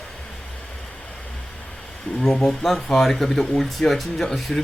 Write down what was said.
Robotlar harika. Bir de ultiyi açınca aşırı.